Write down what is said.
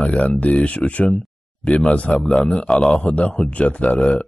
Deyish uchun bemazhablarning alohida hujjatlari.